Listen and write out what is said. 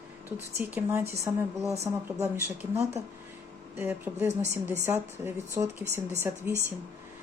Тут в цій кімнаті саме була сама проблемніша кімната, приблизно 70%, 78%.